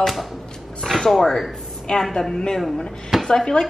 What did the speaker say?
Swords and the Moon. So I feel like